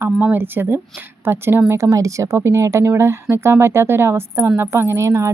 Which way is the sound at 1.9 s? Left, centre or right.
Right.